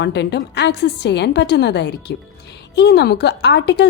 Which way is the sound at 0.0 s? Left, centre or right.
Left.